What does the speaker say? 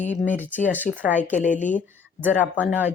ही मिरची अशी फ्राय केलेली जर आपण.